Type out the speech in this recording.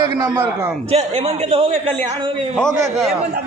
एक नंबर काम। चल, एमन के तो हो गए, कल्याण हो गए। हो गए का? एमन।